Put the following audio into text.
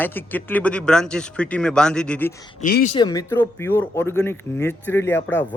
અહીંથી કેટલી બધી બ્રાન્ચીસ ફીટી મેં બાંધી દીધી. એ છે મિત્રો pure organic naturally આપણા.